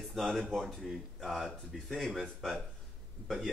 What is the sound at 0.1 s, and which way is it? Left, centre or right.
Speech, centre.